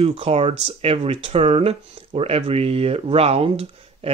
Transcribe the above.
Cards every turn or every round.